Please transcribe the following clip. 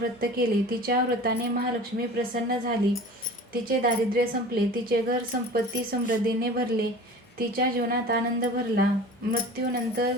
व्रत केले. तिच्या व्रताने महालक्ष्मी प्रसन्न झाली. तिचे दारिद्र्य संपले. तिचे घर संपत्ती समृद्धीने भरले. तिच्या जीवनात आनंद भरला. मृत्यूनंतर.